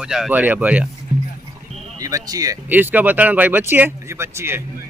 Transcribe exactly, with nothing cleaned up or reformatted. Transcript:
बढ़िया बढ़िया। ये बच्ची है, इसका बताना भाई, बच्ची है? ये बच्ची है।